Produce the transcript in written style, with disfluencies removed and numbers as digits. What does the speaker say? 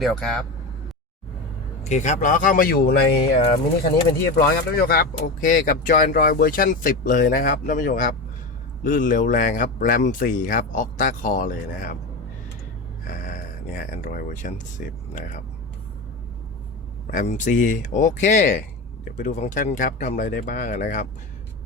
เดียวครับ โอเคครับเราก็เข้ามาอยู่ในมินิคันนี้เป็นที่เรียบร้อยครับท่านผู้ชมครับโอเคกับ Joy Android เวอร์ชัน10 เลยนะครับท่านผู้ชมครับ ลื่นเร็วแรงครับ RAM 4 ครับ Octa Core เลยนะครับ เนี่ย Android เวอร์ชัน10 นะครับ RAM 4 โอเค เดี๋ยวไปดูฟังก์ชันครับทำอะไรได้บ้างนะครับ